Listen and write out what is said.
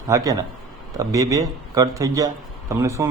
હા કે ના? તો બે બે કટ થઈ ગયા. તમને શું?